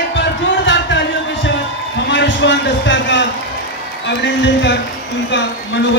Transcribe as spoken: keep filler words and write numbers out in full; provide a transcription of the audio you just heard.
एक बार जोरदार तालियों के साथ हमारे श्वान दस्ता का अभिनंदन कर उनका मनोबल।